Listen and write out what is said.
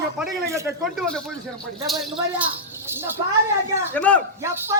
படுகலிங்கத்தை கொண்டு வந்து பூஜை செய்யணும். படி. இங்க பாரியா, இங்க பாரு அக்கா. ஏம்மா? எப்ப?